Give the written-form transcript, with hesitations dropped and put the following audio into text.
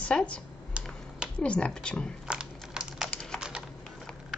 Писать. Не знаю почему.